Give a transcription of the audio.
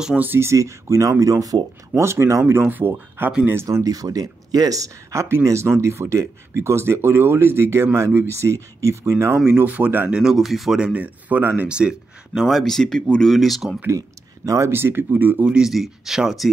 Wan see say Queen Naomi don fall. Once Queen Naomi don fall, happiness don dey for them. Yes, happiness don dey for them, because they always dey get mind wey be say if Queen Naomi no fall down, they no go fit fall down themselves. Now why be say people dey always complain? Now why be say people dey always dey shout say